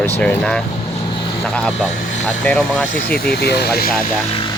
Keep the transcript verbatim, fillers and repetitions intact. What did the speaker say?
Enforcer na nakaabang. At merong mga C C T V yung kalsada.